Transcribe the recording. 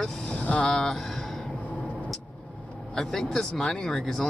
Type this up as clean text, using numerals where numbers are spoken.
I think this mining rig is only